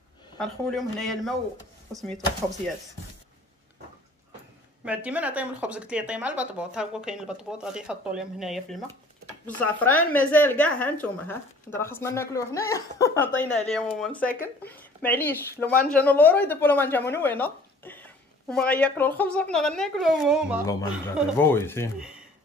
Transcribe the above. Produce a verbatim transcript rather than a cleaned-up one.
غنخوي لهم هنايا الماء وسميتو الخبز يابس. بعد ديما نعطيهم الخبز، قلت لي عطيهم مع البطبوط، ها هو كاين البطبوط غادي يحطوا لهم هنايا في الماء. بالزعفران مازال كاع، ها نتوما ها راه خصنا ناكلوه هنايا. عطينا ليهم هما مساكن، معليش، lo mangiano loro e dopo lo mangiamo noi، no؟ هما غياكلوا الخبز وحنا غناكلوهم هما. Lo mangiate voi, sì.